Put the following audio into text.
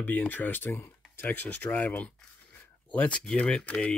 Be interesting. Texas Drive 'em. Let's give it a